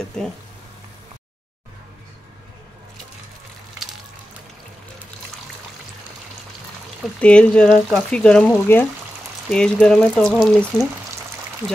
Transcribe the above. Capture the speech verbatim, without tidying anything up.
लेते हैं। तो तेल ज़रा काफ़ी गर्म हो गया, तेज़ गर्म है, तो अब हम इसमें।